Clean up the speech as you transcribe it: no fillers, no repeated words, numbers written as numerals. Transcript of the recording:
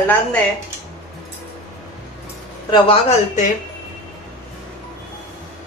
घालणार नाही, रवा घालते.